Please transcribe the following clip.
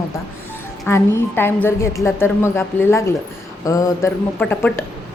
होता. आणि टाईम जर घेतला तर मग आपले लागलं तर मग पटापट.